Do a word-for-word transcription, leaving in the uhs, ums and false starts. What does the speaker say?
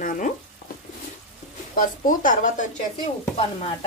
పసుపు తర్వాత వచ్చేసి ఉప్పు అన్నమాట.